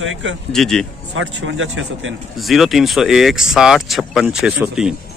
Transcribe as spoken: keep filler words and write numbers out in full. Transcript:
एक जी जी साठ छवंजा छह सौ तीन। जीरो तीन सौ एक साठ छप्पन छः सौ तीन।